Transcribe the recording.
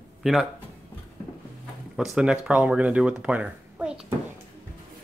Peanut, what's the next problem we're going to do with the pointer? Wait.